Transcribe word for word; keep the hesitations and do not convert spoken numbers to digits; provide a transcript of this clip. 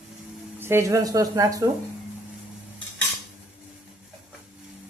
Schezwan sauce નાખશું.